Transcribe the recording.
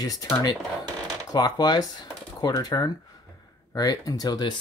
Just turn it clockwise, quarter turn, right, until this